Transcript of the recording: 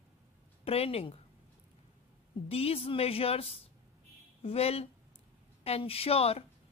training. These measures will ensure